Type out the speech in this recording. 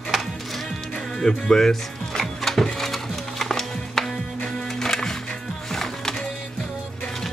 ФБС.